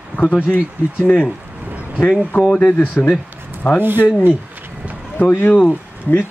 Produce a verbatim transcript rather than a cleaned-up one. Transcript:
今年いちねん健康でですね、安全にというみっ